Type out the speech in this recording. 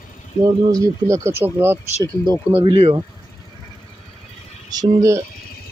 Gördüğünüz gibi plaka çok rahat bir şekilde okunabiliyor. Şimdi.